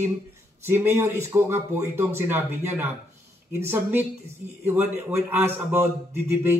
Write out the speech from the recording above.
Si Mayor Isko nga po, itong sinabi niya na in submit when asked about the debate.